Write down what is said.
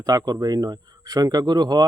তা করবে এই নয়। সংখ্যাগুরু হওয়া।